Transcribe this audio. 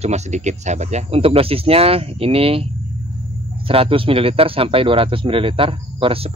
Cuma sedikit sahabat ya. Untuk dosisnya ini 100 ml sampai 200 ml per 10